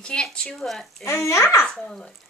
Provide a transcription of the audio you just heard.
You can't chew it. I'm not. Swallow it.